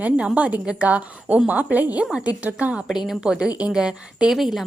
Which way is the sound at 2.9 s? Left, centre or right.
Centre.